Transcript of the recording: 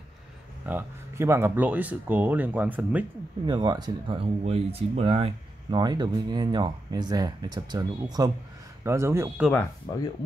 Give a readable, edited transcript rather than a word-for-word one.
Đó. Khi bạn gặp lỗi sự cố liên quan phần mic như gọi trên điện thoại Huawei 9 Prime, nói được nghe nhỏ, nghe rè, nghe chập chờn lúc không. Đó là dấu hiệu cơ bản báo hiệu.